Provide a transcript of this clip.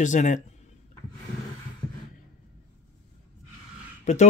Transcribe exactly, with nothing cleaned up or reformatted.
In it. But those